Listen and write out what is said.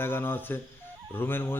লাগানো আছে রুমের মধ্যে।